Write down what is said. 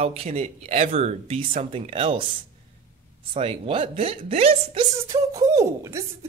How can it ever be something else? It's like, what? This is too cool.